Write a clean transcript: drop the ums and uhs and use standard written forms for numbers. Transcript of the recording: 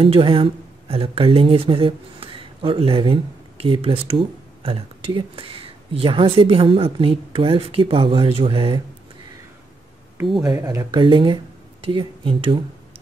जो है हम अलग कर लेंगे इसमें से, और 11k plus 2 अलग, ठीक है। यहाँ से भी हम अपनी 12 की पावर जो है 2 है अलग कर लेंगे, ठीक है, इंटू।